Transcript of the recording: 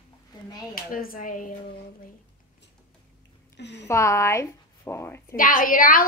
The mayo. The aioli. 5, 4, 3. No, you're not.